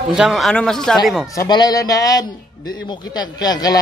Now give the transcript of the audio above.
Unsa ano masasabi mo? Sa balay lang daan, di mo kita kaya.